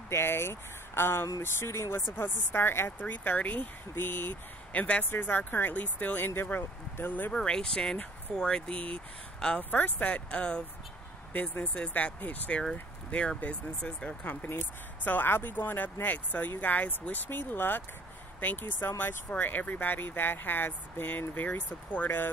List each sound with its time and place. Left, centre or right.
0.1 s speech: left
2.1 s speech: left
3.1 s speech: left
7.3 s speech: centre
9.6 s speech: left
11.3 s speech: left
15.0 s speech: left